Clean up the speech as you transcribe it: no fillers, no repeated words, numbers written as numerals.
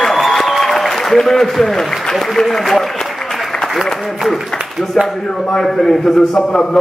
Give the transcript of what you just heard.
Tim Sam. Don't forget him, boy. Yeah, for him too. This guy's a hero in my opinion because there's something I've